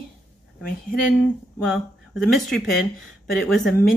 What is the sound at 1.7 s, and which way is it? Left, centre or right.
Speech, centre.